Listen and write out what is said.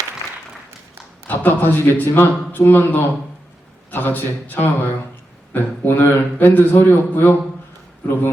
답답하시겠지만 좀만 더 다 같이 참아봐요. 네, 오늘 밴드 설이었고요. 여러분.